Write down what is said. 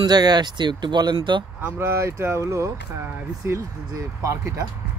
কোন জায়গায় আসছি একটু বলেন তো? আমরা এটা হলো রিছিল যে পার্ক, এটা।